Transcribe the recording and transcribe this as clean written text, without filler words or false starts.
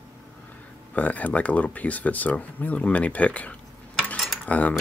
But I had like a little piece of it, so a little mini pick.